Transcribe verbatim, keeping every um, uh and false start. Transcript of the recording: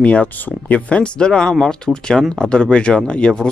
միացում։ Եվ հենց դրա համար Թուրքիան, Ադրբեջանը եւ